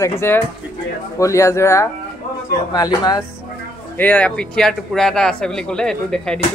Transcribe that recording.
ৰাখিছে, কলীয়া জৰা, মালি মাছ, এই পিঠিয়াৰ টুকুৰা এটা আছে বুলি ক'লে, এইটো দেখাই দিছোঁ।